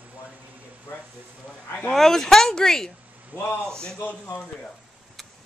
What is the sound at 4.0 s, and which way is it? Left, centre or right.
Speech, left.